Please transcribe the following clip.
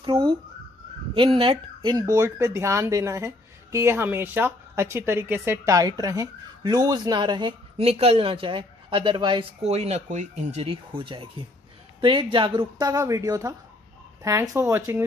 Screw, इन नट, इन bolt पे ध्यान देना है कि ये हमेशा अच्छी तरीके से टाइट रहें, लूज ना रहें, निकल ना जाए, अदरवाइज कोई ना कोई इंजरी हो जाएगी। तो एक जागरूकता का वीडियो था। Thanks for watching.